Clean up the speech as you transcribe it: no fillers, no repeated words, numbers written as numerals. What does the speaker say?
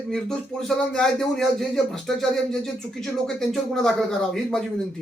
निर्दोष पोलिसांना न्याय देऊन या जे जे भ्रष्टाचारी आणि जे जे चुकीचे लोक आहेत त्यांच्यावर गुन्हा दाखल करावा, हीच माझी विनंती.